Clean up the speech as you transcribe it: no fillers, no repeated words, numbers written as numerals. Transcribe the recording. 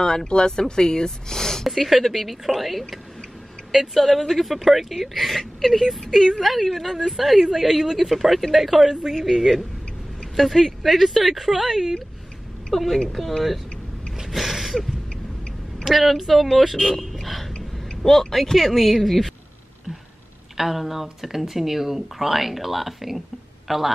God bless him, please. I see her, the baby crying. And saw that I was looking for parking, and he's not even on the side. He's like, are you looking for parking? That car is leaving. And I was like, I just started crying. Oh my gosh. And I'm so emotional. Well, I can't leave you. I don't know if to continue crying or laughing.